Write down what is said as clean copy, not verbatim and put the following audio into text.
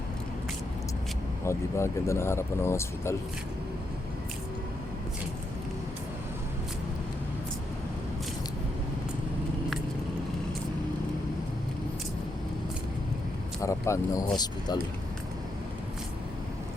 O, di ba? Ganda ng harapan ng hospital. Harapan ng hospital.